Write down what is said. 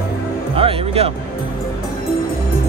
All right, here we go.